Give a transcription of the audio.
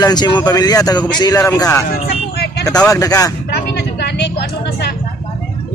Lang si imong pamilya taga Compostela ram ka. Katawag na ka. Grabe na jud gani ko ano na sa.